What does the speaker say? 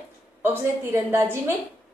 option है तीरंदाजी में,